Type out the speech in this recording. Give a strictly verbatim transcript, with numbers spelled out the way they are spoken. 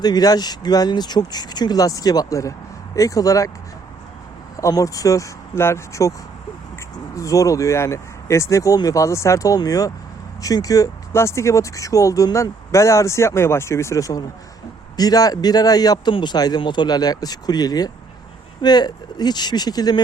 Viraj güvenliğiniz çok düşük çünkü lastik ebatları. Ek olarak amortisörler çok zor oluyor, yani esnek olmuyor, fazla sert olmuyor. Çünkü lastik ebatı küçük olduğundan bel ağrısı yapmaya başlıyor bir süre sonra. Bir, birer ay yaptım bu sayede motorlarla yaklaşık kuryeliği ve hiçbir şekilde.